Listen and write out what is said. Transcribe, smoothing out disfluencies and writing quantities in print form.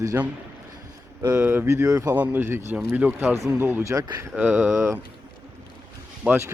Edeceğim. Videoyu falan da çekeceğim. Vlog tarzında olacak. Başka